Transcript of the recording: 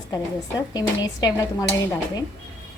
करायचं असतं. ते मी नेक्स्ट टाईमला तुम्हाला मी दाखवेन.